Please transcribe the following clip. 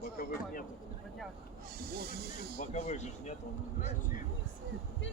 Боковых нету. Боковых же ж нету.